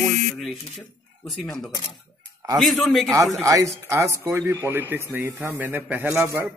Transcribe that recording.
Relationship, उसी में हम लोग का बात हुआ। Please don't make it आज कोई भी पॉलिटिक्स नहीं था। मैंने पहला बार।